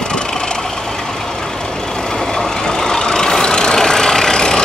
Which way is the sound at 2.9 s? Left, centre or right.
Left.